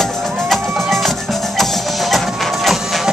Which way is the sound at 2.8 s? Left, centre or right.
Centre.